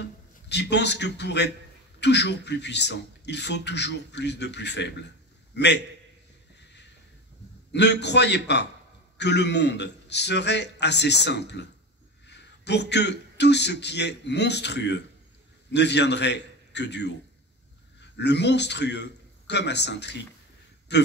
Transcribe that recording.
Qui pense que pour être toujours plus puissant, il faut toujours plus de plus faible. Mais ne croyez pas que le monde serait assez simple pour que tout ce qui est monstrueux ne viendrait que du haut. Le monstrueux, comme à Saintry, peut